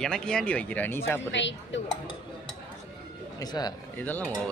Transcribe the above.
எனக்கு ஏன்டி வைக்கிற? நீ சாப்பிட்ற. நிஷா, இதெல்லாம்.